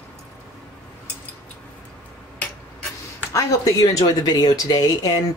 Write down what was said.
I hope that you enjoyed the video today, and